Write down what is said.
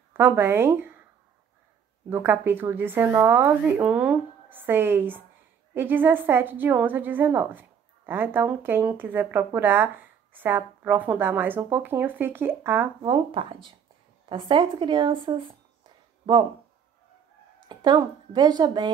Também do capítulo 19, 1, 6 e 17, de 11 a 19. Tá? Então, quem quiser procurar, se aprofundar mais um pouquinho, fique à vontade. Tá certo, crianças? Bom, então, veja bem.